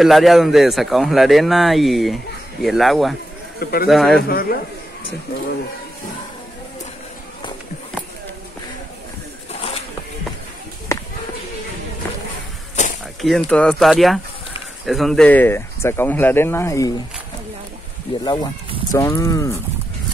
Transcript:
El área donde sacamos la arena y el agua. ¿Te parece si vamos a verla? Sí. Aquí en toda esta área es donde sacamos la arena y el agua. Son